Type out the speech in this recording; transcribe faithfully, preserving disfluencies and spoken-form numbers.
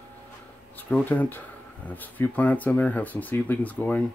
This grow tent, I have a few plants in there, have some seedlings going.